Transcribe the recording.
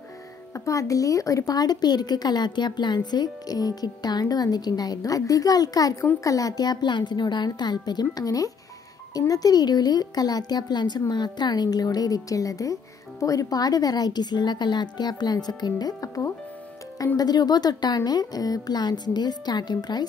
അപ്പോൾ അതിൽ ഒരുപാട് പേർക്ക് കലാത്തിയ പ്ലാന്റ്സ് കിട്ടാണ്ട് വന്നിട്ടുണ്ടായിരുന്നു. അധികം ആൾക്കാർക്കും കലാത്തിയ പ്ലാന്റ്സിനോടാണ് താല്പര്യം. അങ്ങനെ ഇന്നത്തെ വീഡിയോയിൽ കലാത്തിയ പ്ലാന്റ്സ് മാത്രമാണ് ഇൻക്ലൂഡ് ചെയ്തിട്ടുള്ളത്. അപ്പോൾ ഒരുപാട് വെറൈറ്റീസിലുള്ള കലാത്തിയ പ്ലാന്റ്സ് ഒക്കെ ഉണ്ട്. അപ്പോൾ 50 രൂപ തൊട്ടാണ് പ്ലാന്റ്സിന്റെ സ്റ്റാർട്ടിങ് പ്രൈസ്.